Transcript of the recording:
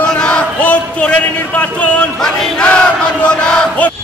Vote চোরের নির্বাচন মানি না, মানব না।